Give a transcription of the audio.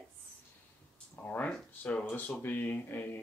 Alright, so this will be a